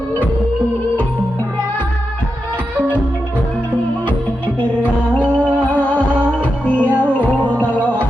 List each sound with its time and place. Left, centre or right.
4.8 s music: left